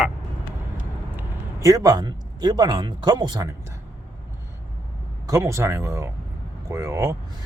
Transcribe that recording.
1번은 거목산입니다. 거목산이고요.